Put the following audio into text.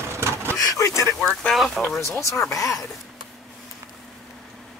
Wait, did it work though? The results aren't bad.